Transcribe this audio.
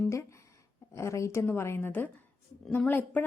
Rate എന്ന് പറയുന്നത് നമ്മളെപ്പോഴാണ്.